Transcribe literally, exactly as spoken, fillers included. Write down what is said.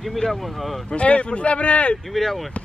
Give me that one. Uh, for hey, for Stephanie. Give me that one.